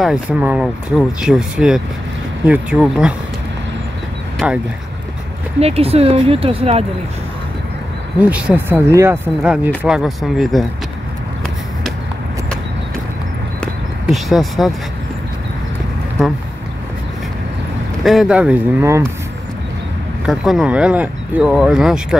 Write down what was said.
Daj se malo uključi u svijet YouTube-a. Ajde. Neki su jutros radili. Ništa sad, i ja sam radio, slagao sam video. I šta sad? E, da vidimo. Kako novele, joj, znaš kaj.